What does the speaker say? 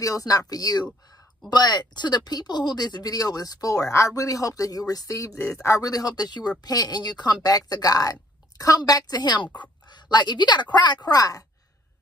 Video is not for you. But to the people who this video is for, I really hope that you receive this. I really hope that you repent and you come back to God. Come back to him. Like, if you got to cry, cry.